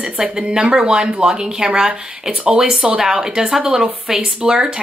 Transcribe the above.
It's like the #1 vlogging camera. It's always sold out. It does have the little face blur.